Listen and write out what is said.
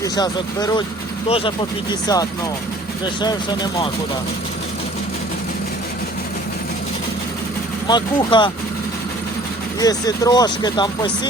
Зараз от беруть теж по 50, ну дешевше нема куди. Макуха, якщо трошки там посіяти.